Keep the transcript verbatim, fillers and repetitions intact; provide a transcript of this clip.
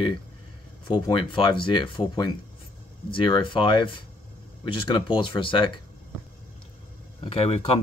four point five zero, four point zero five. We're just gonna pause for a sec. Okay, we've come